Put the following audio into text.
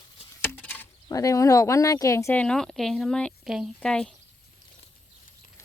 ว่าแต่มันดอกมันน่าแกงใช่เนาะแกงทำไมแกงไก่